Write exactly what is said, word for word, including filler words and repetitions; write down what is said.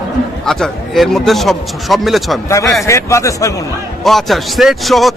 আচ্ছা, এর মধ্যে সব সব মিলে ছয় মণ। তারপরে সেট বাদে ছয় মণ না। ও আচ্ছা, সেট সহ।